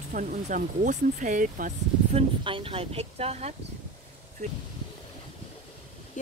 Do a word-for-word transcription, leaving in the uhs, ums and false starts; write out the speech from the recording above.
Von unserem großen Feld, was fünfeinhalb Hektar hat. Hier